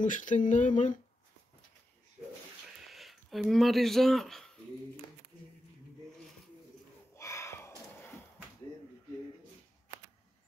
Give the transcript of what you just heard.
Thing there, man. How mad is that? Wow.